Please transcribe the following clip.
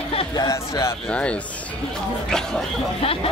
Yeah, that strap is Nice.